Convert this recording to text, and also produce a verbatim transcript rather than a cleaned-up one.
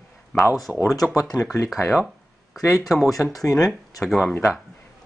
마우스 오른쪽 버튼을 클릭하여 Create Motion Tween을 적용합니다.